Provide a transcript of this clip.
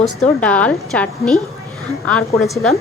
পোস্ত, ডাল, চাটনি আর করেছিলাম।